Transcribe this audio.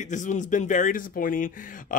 This one's been very disappointing.